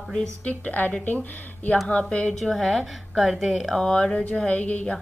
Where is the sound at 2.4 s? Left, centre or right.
Centre.